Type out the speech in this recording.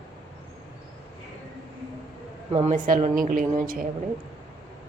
મસાલો નીકળી ન જાય આપણે.